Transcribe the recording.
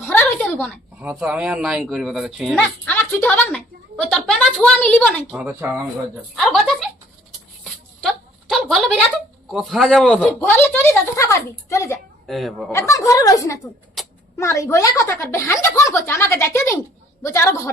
ঘরে রইতে দিব না। হ্যাঁ, তো আমি আর নাই করবো তাকে ছুঁয়ে। না, আমার ছুটে হবে না, ওই তোর পেনা ছুয়া আমি লিব নাই। হ্যাঁ, তো ছাড়, আমি ঘর যাবো। আর ঘর যাচ্ছি, চল চল, ঘরে বেরিয়ে তুই। কোথায় যাবো তো? তুই ঘরে চলে যা, যথা পারবি চলে যা। এ বাবা। একদম ঘরে রইস না তুই। মার এই ভইয়া কথা করবে, হানকে ফোন করছে, আমাকে যাইতে দিন বলছে আরো ঘরে।